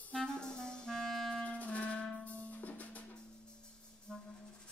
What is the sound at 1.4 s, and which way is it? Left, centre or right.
Music, left.